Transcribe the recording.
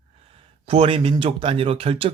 구원이 민족 단위로 결정.